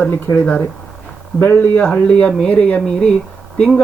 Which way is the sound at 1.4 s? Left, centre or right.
Left.